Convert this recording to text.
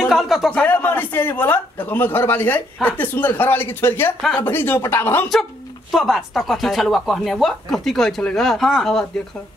कहल का तो जे मनी से नहीं बोला। देखो हमर घर वाली है, इतने सुंदर घर वाली के छोड़ के बहिन जो पटाब हम। चुप तो बात त कथी छलुआ कहने वो? कथी कहै छलेगा? हाँ। आवाज देख।